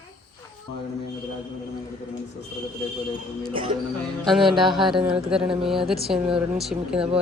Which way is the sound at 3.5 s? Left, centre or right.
Centre.